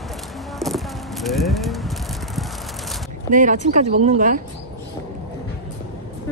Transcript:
네. 내일 아침까지 먹는 거야?